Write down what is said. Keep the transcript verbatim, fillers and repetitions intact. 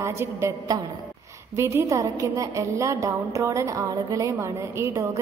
Tragic ഡെത്താണ്. വിധി തറയ്ക്കുന്ന എല്ലാ down trodden ആളുകളെയുമാണ് ഈ ഡോഗ്.